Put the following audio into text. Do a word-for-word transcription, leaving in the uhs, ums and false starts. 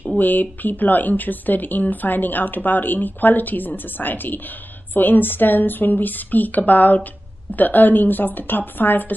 Where people are interested in finding out about inequalities in society. For instance, when we speak about the earnings of the top five